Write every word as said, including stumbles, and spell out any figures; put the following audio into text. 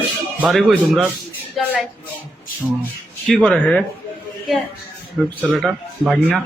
বাড়ি কই তোমরা? জলাই। ও, কি করে হে? কে? ওই ছেলেটা ভাগিনা।